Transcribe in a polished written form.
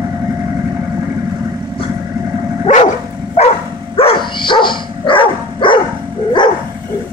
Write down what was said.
(no speech)